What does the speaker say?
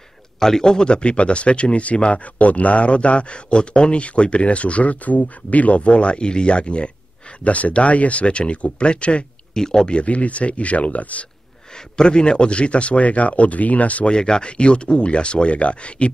Ali ovo da pripada svećenicima od naroda, od onih koji prinesu žrtvu, bilo vola ili jagnje, da se daje svećeniku pleće i obje vilice i želudac. Prvine od žita svojega, od vina svojega i od ulja svojega i